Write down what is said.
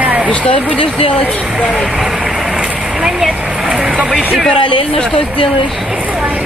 И что будешь делать? Монетку. И параллельно что сделаешь?